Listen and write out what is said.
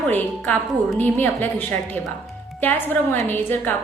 त्यामुळे कापूर नेहमी आपल्या खिशात ठेवा. त्याचप्रमाणे जर कापूर